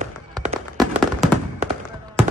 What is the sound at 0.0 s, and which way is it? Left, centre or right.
Music, centre.